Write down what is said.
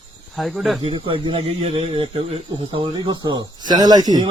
হাইকোর্টের। যিনি কয়েকদিন আগে ইয়ে একটা উপস্থাপন করছো। চ্যানেল I কি?